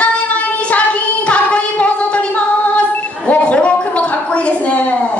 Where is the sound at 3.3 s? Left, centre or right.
Left.